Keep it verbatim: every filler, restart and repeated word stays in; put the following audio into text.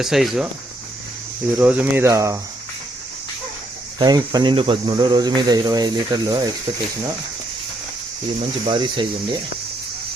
Size ఇది. రోజు మీద టైం పన్నెండు పదమూడు, రోజు మీద ఇరవై ఐదు లీటర్లు ఎక్స్పెక్టేషన్. ఇది మంచి భారీ సైజు అండి.